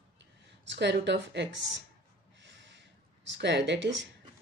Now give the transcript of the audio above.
Square root of x square, that is